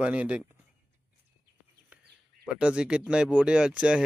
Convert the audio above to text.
पानी देख। पत्ता जी कितना ही बड़े अच्छा है।